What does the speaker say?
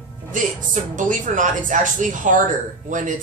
So believe it or not, it's actually harder when it's